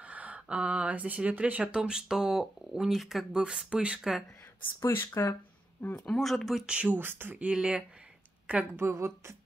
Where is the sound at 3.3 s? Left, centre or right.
Centre.